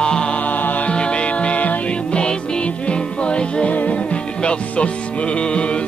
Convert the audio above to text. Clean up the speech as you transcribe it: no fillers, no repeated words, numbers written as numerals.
You made me drink poison. It felt so smooth.